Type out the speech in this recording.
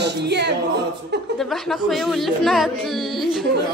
دابا حنا خويا ولفنا هاد.